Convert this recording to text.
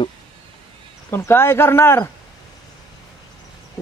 पण काय करणार?